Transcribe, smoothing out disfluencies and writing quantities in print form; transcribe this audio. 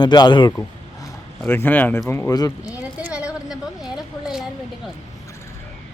എന്നിട്ട് അത് വെക്കും. അതെങ്ങനെയാണ് ഇപ്പം ഒരു ഏലത്തിന് വില കുറഞ്ഞപ്പം ഏലം ഫുള്ള് എല്ലാവരും വെട്ടിക്കളഞ്ഞു.